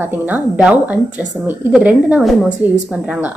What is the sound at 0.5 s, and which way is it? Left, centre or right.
A woman's voice, right.